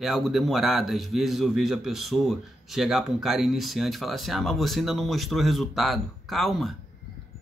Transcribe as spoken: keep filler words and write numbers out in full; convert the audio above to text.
É algo demorado. Às vezes eu vejo a pessoa chegar para um cara iniciante e falar assim: ah, mas você ainda não mostrou resultado. Calma.